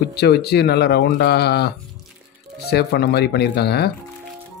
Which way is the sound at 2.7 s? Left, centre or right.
Left.